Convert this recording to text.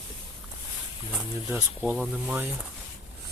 Ніде скола немає.